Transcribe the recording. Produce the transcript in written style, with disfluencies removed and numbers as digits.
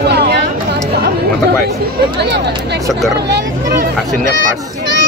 Mantap guys, seger, asinnya pas.